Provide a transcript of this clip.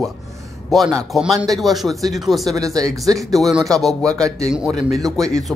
Bona commander, diwasho tse di tlo sebeletsa exactly the way o tla ba bua ka teng, o re meleko e tswe.